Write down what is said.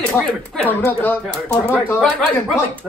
Pumping up, dog. Pumping up, dog. Right.